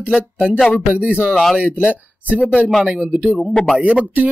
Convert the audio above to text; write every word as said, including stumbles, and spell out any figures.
தஞ்சாவூர் பிரகதீஸ்வரர் ஆலயத்துல சிவபெருமானை வந்துட்டு ரொம்ப பயபக்தியுடன்.